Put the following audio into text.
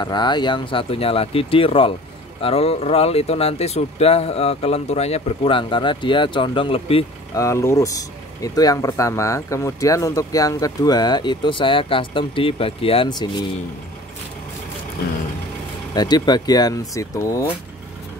Yang satunya lagi di roll. Kalau roll itu nanti sudah kelenturannya berkurang karena dia condong lebih lurus. Itu yang pertama. Kemudian untuk yang kedua itu saya custom di bagian sini. Jadi bagian situ.